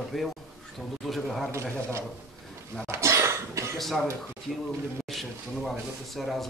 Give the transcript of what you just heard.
Робив, що воно дуже гарно виглядало на ратуші. Таке саме хотіли ми ще планували, ну це разом.